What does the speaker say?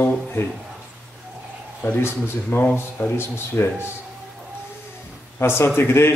Rei. Caríssimos irmãos, caríssimos fiéis. A Santa Igreja